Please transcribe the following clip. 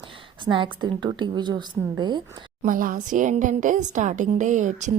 Snacks తింటూ TV చూస్తుంది. మా లాస్ట్ ఏంటంటే స్టార్టింగ్ డే ఏడ్చింది.